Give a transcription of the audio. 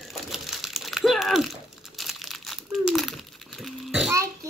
Thank you.